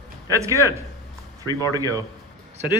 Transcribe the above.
That's good. 3 more to go. So this